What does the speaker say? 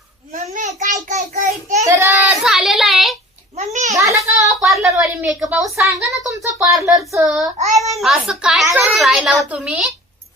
Mummy, काय काय करते? तर झालेलं आहे. मम्मी. झालं का पार्लर वाली मेकअप? अहो, सांगा ना तुमचं पार्लरच. ओय मम्मी. असं काय करून राहिला हो तुम्ही?